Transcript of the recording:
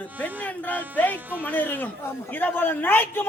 பெண் என்றால் பேய்க்கும் மனிதர்களும், இதை போல நாய்க்கும்.